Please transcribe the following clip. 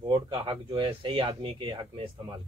Vote का हक जो है सही आदमी के हक में इस्तेमाल।